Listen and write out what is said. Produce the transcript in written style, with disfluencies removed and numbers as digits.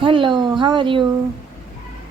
Hello, how are you?